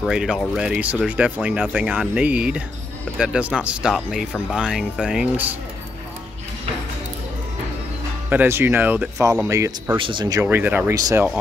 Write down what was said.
Rated already, so there's definitely nothing I need, but that does not stop me from buying things. But as you know that follow me, it's purses and jewelry that I resell.